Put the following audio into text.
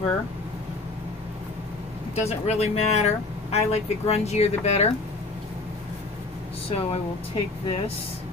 It doesn't really matter. I like the grungier the better. So I will take this.